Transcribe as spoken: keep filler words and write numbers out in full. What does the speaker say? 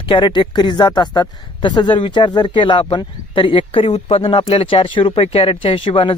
Crate एकरी जात असतात. तसं जर विचार जर केला आपण तर एकरी उत्पादन आपल्याला चारशे रुपये कॅरेटच्या हिशोबानं.